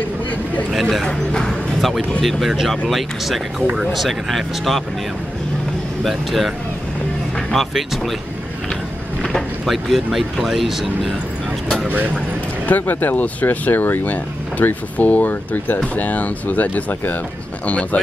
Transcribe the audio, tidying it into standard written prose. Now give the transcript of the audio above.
And I thought we did a better job late in the second quarter, in the second half of stopping them. But offensively, played good, made plays, and I was proud of our effort. Talk about that little stretch there where you went 3 for 4, 3 touchdowns. Was that just like a almost like